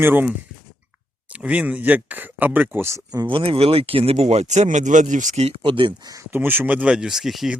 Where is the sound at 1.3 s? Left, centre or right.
Centre.